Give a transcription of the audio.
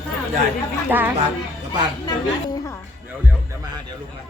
ใหญ่ จ้า ปานปาน นี่ค่ะ เดี๋ยวมา เดี๋ยวลุงมา